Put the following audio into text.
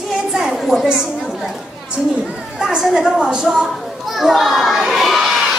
贴在我的心里的，请你大声的跟我说，我。